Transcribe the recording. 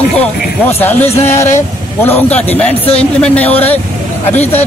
उनको वो सैलरीज नहीं आ रहे, वो लोगों का डिमांड्स इम्प्लीमेंट नहीं हो रहे। अभी तक।